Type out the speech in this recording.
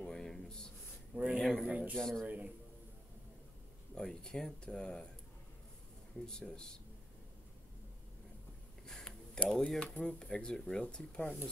Williams. We're in here Amherst. regenerating. Oh, you can't, who's this? Delia Group, Exit Realty Partners.